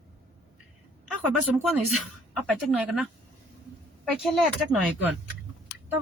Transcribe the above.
อ้าว ข่อยบ่สมควรให้ เอาไปจักหน่อยก่อนเนาะ ไปแค่แรกจักหน่อยก่อน